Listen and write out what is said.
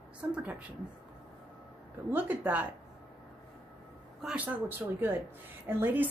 Sun protection. But look at that. Gosh, that looks really good. And ladies,